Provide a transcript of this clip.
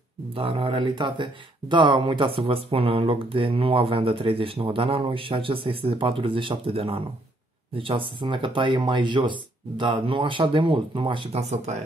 Dar în realitate, da, am uitat să vă spun, în loc de nu aveam de 39 de nano și acesta este de 47 de nano. Deci asta înseamnă că taie mai jos, dar nu așa de mult, nu mă așteptam să taie.